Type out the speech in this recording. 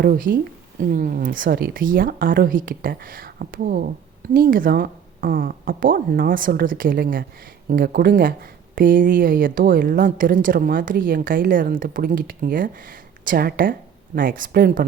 Arohi, sorry, Riya Arohi கிட்ட. அப்போது நீங்கள் தான், அப்போது நான் சொல்கிறது கேளுங்க, இங்கே கொடுங்க, பெரிய ஏதோ எல்லாம் தெரிஞ்சிற மாதிரி என் கையில் இருந்து பிடுங்கிட்டீங்க சேட்டை, நான் எக்ஸ்பிளைன் பண்ண.